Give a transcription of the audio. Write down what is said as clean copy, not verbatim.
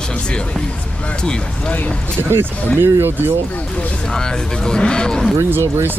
Shenseea. 2 easy. Amiri or Dior? I had to go Dior. Rings or bracelets?